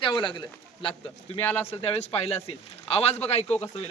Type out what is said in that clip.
यावं लागतं. तुम्ही आला असेल त्यावेळेस पाहिलं असेल. आवाज बघा, ऐकू कसं होईल.